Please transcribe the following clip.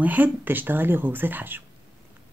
واحد تشتغلي غرزة حشو.